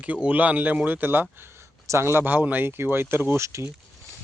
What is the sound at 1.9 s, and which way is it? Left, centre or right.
Speech, right.